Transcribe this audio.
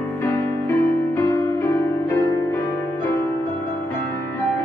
(no speech)